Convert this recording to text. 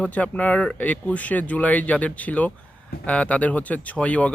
হচ্ছে আপনার 21শে জুলাই যাদের ছিল তাদের হচ্ছে 6ই।